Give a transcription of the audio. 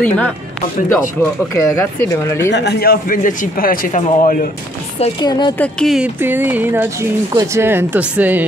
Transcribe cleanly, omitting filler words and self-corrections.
Prima, dopo. Ok ragazzi, abbiamo la linea. Andiamo a prenderci il paracetamolo. Sai che la tachipirina 506.